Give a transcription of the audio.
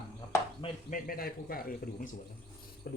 ครับไม่ได้พูดว่าเออประดู่ไม่สวยนะประดู่